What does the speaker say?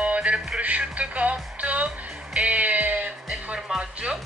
Del prosciutto cotto e formaggio.